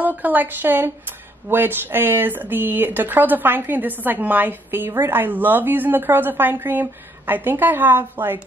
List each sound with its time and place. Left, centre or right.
0.0 s speech: right